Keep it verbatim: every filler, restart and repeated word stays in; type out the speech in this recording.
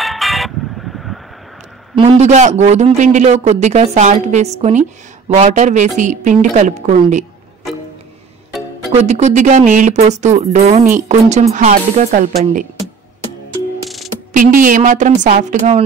ముందుగా గోధుమ పిండిలో కొద్దిగా సాల్ట్ వేసుకొని వాటర్ వేసి పిండి కలుపుకోండి. కొద్ది కొద్దిగా నీళ్లు పోస్తూ డోని కొంచెం హార్డ్గా కలపండి. పిండి ఏమాత్రం సాఫ్ట్గా.